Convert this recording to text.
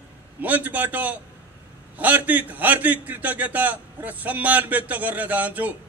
मञ्चबाट हार्दिक हार्दिक कृतज्ञता र सम्मान व्यक्त गर्न चाहन्छु।